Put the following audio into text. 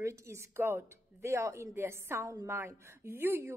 Is God. They are in their sound mind. You